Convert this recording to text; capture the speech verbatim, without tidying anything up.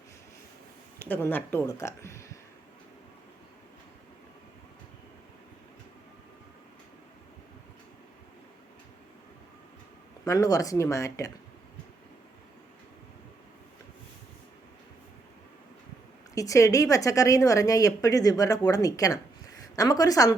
ഇതൊക്കെ നട്ടു കൊടുക്കാം. മണ്ണ് കുറച്ചിഞ്ഞ് മാറ്റാം. ഈ ചെടി പച്ചക്കറി എന്ന് പറഞ്ഞാൽ എപ്പോഴും ഇത് ഇവരുടെ കൂടെ നിൽക്കണം. നമുക്കൊരു സന്തോഷം.